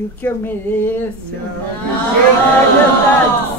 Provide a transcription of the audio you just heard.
O que eu mereço. Não. É verdade.